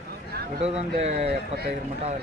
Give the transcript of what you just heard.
ಬಿಡೋದೊಂದು 75 ಮಟ್ಟ.